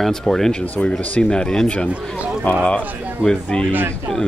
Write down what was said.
Transport engine, so we would have seen that engine with the